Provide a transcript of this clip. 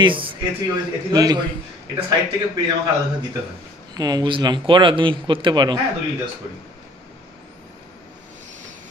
A3 A3 হয়, ওই এটা সাইড থেকে পেজ আমাকে আলাদা করে দিতে হয়। ও বুঝলাম, করো, তুমি করতে পারো। হ্যাঁ, দলিল কাজ করি।